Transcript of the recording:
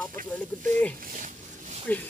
Dapat lele gede.